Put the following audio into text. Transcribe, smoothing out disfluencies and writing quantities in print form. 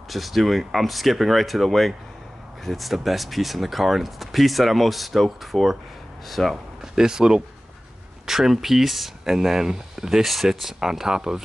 I'm skipping right to the wing because it's the best piece in the car and it's the piece that I'm most stoked for. So this little trim piece, and then this sits on top of